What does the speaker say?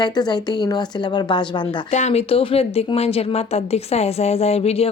যাইতে যাইতে ইনো আসছিল আবার বাঁশ বান্ধা। তাই আমি তো উপরের দিক মানুষের মাথার দিক চায় চায় যায় ভিডিও।